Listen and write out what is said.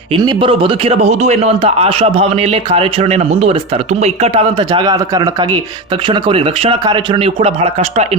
ಇನ್ನಿಬ್ಬರು ಬದುಕಿರಬಹುದು ಎನ್ನುವಂತ ಆಶಾಭಾವನೆಯಲ್ಲೇ ಕಾರ್ಯಾಚರಣೆಯನ್ನು ಮುಂದುವರಿಸ್ತಾರೆ. ತುಂಬಾ ಇಕ್ಕಟ್ಟಾದಂಥ ಜಾಗ ಆದ ಕಾರಣಕ್ಕಾಗಿ ತಕ್ಷಣಕ್ಕೆ ಅವರಿಗೆ ರಕ್ಷಣಾ ಕಾರ್ಯಾಚರಣೆಯು ಕೂಡ ಬಹಳ ಕಷ್ಟ.